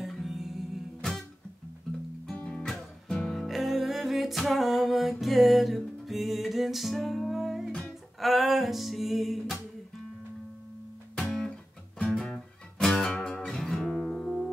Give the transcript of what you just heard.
Every time I get a bit inside, I see.